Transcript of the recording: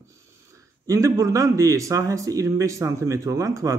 İndi buradan deyir, sahəsi 25 sm olan kvadrat.